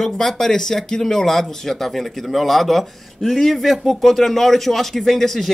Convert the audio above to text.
Jogo vai aparecer aqui do meu lado, você já tá vendo aqui do meu lado, ó. Liverpool contra Norwich, eu acho que vem desse jeito.